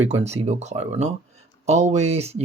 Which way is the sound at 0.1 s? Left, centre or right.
Right.